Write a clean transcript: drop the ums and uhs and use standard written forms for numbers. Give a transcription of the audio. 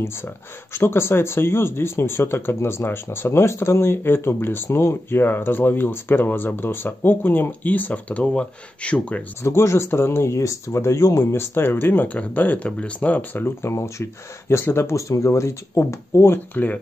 Что касается ее, здесь не все так однозначно. С одной стороны, эту блесну я разловил с первого заброса окунем и со второго щукой. С другой же стороны, есть водоемы, места и время, когда эта блесна абсолютно молчит. Если, допустим, говорить об Оркле,